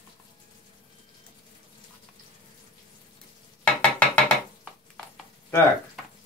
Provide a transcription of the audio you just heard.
Так.